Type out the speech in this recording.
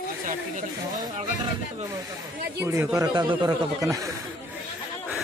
ᱠᱩᱲᱤ ᱦᱚᱸᱠᱚ ᱨᱟᱠᱟᱵ ᱫᱚᱠᱚ ᱨᱟᱠᱟᱵ ᱟᱠᱟᱱᱟ᱾